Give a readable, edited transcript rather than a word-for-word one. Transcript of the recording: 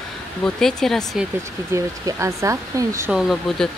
Вот эти расцветочки, девочки, а завтра, иншаллах, будут.